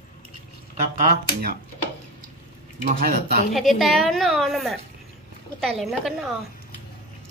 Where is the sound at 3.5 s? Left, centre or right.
Centre.